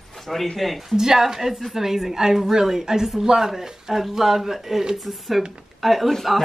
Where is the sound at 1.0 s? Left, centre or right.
Centre.